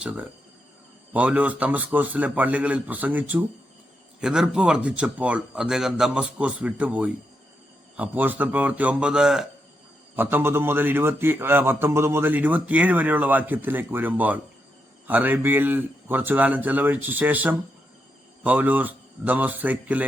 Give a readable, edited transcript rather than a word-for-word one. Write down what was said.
പൗലോസ് ദമസ്കോസിലെ പള്ളികളിൽ പ്രസംഗിച്ചു. എതിർപ്പ് വർദ്ധിച്ചപ്പോൾ അദ്ദേഹം ദമസ്കോസ് വിട്ടുപോയി. അപ്പോസ്തല പ്രവൃത്തി 9:19 മുതൽ 27 വരെയുള്ള വാക്യത്തിലേക്ക് വരുമ്പോൾ, അറേബ്യയിൽ കുറച്ചു കാലം ചെലവഴിച്ച ശേഷം പൗലോസ് ദമസ്കസിലെ